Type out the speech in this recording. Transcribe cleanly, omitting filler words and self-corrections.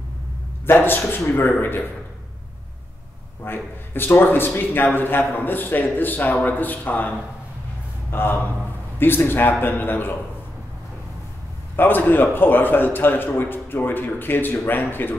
That description would be very, very different, right? Historically speaking, I was it happened on this day, at this hour, at this time, these things happened, and that was over. If I was going to be a poet, I was trying to tell your story to your kids, your grandkids, or